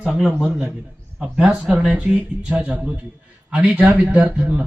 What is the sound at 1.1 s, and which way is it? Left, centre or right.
Speech, centre.